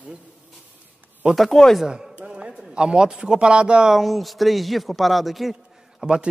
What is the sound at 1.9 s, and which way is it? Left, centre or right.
A man's voice, right.